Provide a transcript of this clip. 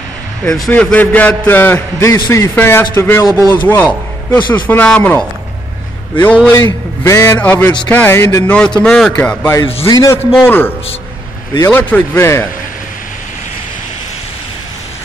And see if they've got DC Fast available as well. This is phenomenal. The only van of its kind in North America by Zenith Motors, the electric van.